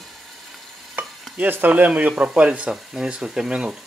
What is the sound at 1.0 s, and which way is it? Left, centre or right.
Stir, right.